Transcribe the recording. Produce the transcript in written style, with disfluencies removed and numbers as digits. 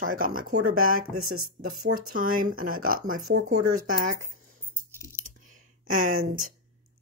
I got my quarter back. This is the fourth time, and I got my 4 quarters back. And